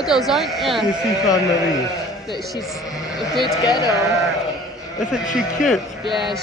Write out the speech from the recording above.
Cuddles, aren't you? You see Marie. That she's a good girl. Isn't she cute? Yeah.